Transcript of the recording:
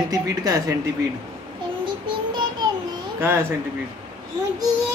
Centipede कहाँ है? Centipede कहाँ है? सेंटीपीड। मुझे।